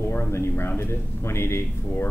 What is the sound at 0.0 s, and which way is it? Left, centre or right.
Speech, left.